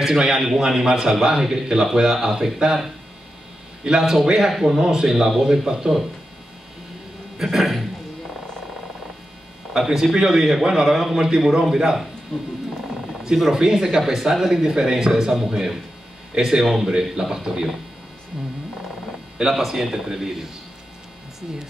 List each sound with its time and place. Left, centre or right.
0.0 s a man's voice: centre
4.0 s a man's voice: centre
7.5 s a man's voice: centre
9.8 s a man's voice: centre
12.3 s speech: centre
13.5 s a man's voice: centre
19.3 s a man's voice: centre